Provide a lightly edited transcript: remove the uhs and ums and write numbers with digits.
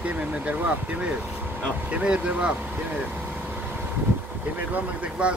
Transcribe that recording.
Kemi me dervap, kemi. Kemi dervap, kemi. Kemi do me këtë.